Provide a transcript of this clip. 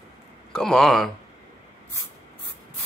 Come on.